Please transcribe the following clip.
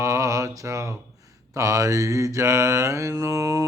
চাও তাই যেন।